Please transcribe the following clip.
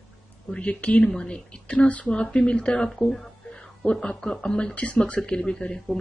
और यकीन माने इतना सवाब भी मिलता है आपको, और आपका अमल जिस मकसद के लिए भी करें वो।